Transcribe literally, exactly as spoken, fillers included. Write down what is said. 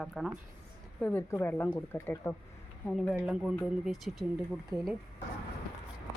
ആക്കണം. അപ്പോൾ ഇവർക്ക് വെള്ളം കൊടുക്കട്ടെ കേട്ടോ. ഞാൻ വെള്ളം കൊണ്ടുവന്ന് വെച്ചിട്ടുണ്ട് കുടുക്കയിൽ.